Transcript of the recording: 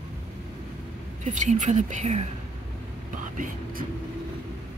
15 for the pair. Bop it.